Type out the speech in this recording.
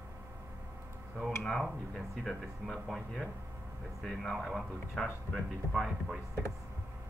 So now you can see the decimal point here. Let's say now I want to charge 25.6.